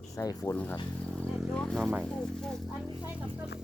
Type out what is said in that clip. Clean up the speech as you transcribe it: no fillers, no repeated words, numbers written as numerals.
ใส่ฝนครับ หน่อไม้ ปลูกอันใส่กับต้น